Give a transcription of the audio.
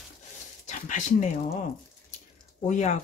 참 맛있네요. 오이하고.